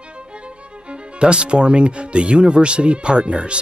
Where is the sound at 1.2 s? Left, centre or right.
Right.